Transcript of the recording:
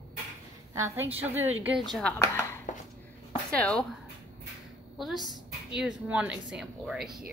And I think she'll do a good job. So, we'll just use one example right here.